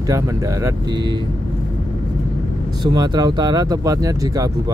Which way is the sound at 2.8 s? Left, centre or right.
Centre.